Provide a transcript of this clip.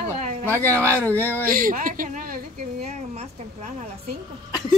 Va que no madrugué, güey. Va que no, le dije que viniera más temprano, a las 5.